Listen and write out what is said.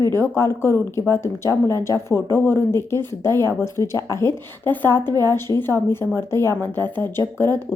Video call करून किंवा तुमच्या मुलांच्या फोटोवरून देखील सुद्धा या वस्तू ज्या आहेत त्या 7 वेळा श्री स्वामी समर्थ या मंत्राचा जप करत.